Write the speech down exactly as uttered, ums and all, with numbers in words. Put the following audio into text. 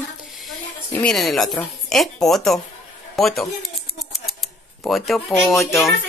Y miren el otro. Es poto. Poto. Poto, poto.